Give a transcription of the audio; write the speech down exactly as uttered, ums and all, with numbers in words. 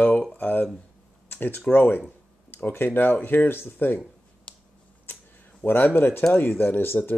Um, it's growing. Okay, now here's the thing. What I'm gonna tell you then is that there's